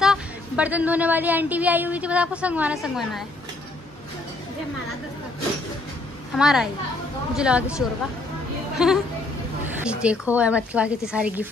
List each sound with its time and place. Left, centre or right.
0.0 s a woman's voice: centre
6.3 s a woman's voice: centre
8.7 s a woman's voice: centre